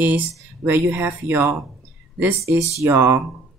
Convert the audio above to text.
Is where you have your, this is your